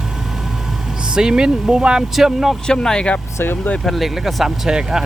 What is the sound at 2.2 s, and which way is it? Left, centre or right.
Speech, centre.